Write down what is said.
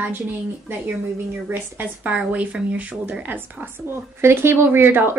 Imagining that you're moving your wrist as far away from your shoulder as possible. For the cable Reardelt